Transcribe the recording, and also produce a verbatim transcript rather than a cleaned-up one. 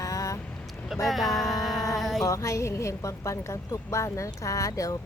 บ๊ายบาย ขอให้เฮงๆ ปังๆ กันทุกบ้านนะคะ เดี๋ยว